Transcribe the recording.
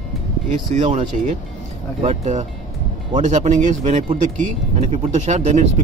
ये सीधा होना चाहिए. Okay. But what is happening is when I put the key and if you put the shaft, then it's